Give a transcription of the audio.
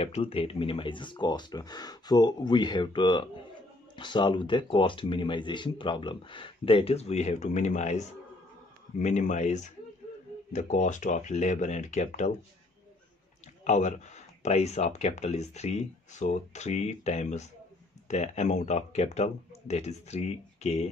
Capital that minimizes cost. So we have to solve the cost minimization problem. That is, we have to minimize the cost of labor and capital. Our price of capital is 3, so 3 times the amount of capital, that is 3K.